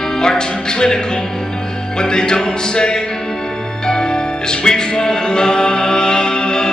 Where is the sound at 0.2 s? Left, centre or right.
Centre.